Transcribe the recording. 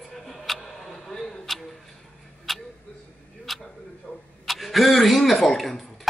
Hur hinner folk? 1, 2, 3.